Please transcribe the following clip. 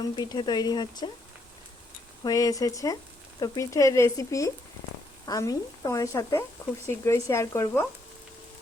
পিঠে তৈরি হচ্ছে, হয়ে এসেছে। তো পিঠের রেসিপি আমি তোমাদের সাথে খুব শীঘ্রই শেয়ার করব।